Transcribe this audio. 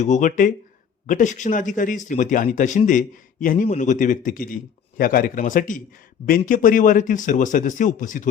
गोगटे, गटशिक्षणाधिकारी श्रीमती अनिता शिंदे यांनी मनोगते व्यक्त केली. या कार्यक्रमासाठी बेनके परिवारातील सर्व सदस्य उपस्थित होते.